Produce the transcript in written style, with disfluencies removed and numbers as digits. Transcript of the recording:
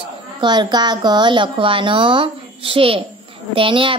ઘર કા ઘ લખવાનો છે. તેને.